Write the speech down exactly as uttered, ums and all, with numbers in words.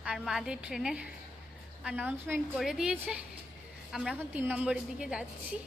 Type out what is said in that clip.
আর মাদের ট্রেনের অ্যানাউন্সমেন্ট করে দিয়েছে। আমরা এখন তিন নম্বরের দিকে যাচ্ছি।